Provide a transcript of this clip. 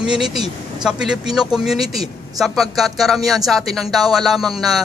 Community, sa Filipino community, sapagkat karamihan sa atin ang dawa lamang na.